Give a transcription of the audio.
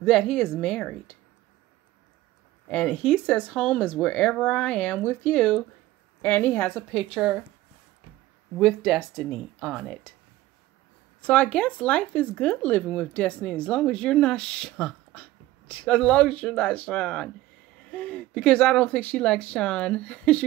That he is married. And he says home is wherever I am with you. And he has a picture with Destiny on it. So I guess life is good living with Destiny as long as you're not Sean. As long as you're not Sean. Because I don't think she likes Sean. She